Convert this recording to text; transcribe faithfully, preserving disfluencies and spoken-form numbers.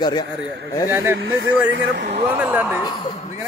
അറിയാം. അറിയാം. പക്ഷെ ഞാൻ എന്ന് ഇത് വഴി ഇങ്ങനെ പോവാന്നല്ലാണ്ട് ഇതിങ്ങനെ.